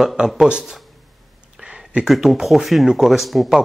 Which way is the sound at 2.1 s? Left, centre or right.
Centre.